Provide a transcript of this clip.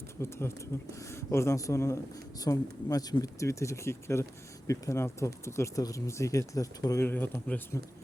Atıyor. Oradan sonra son maçın bitti bitecek ilk yarı bir penaltı oldu. Kırtı kırmızı yediler. Torreira adam resmen.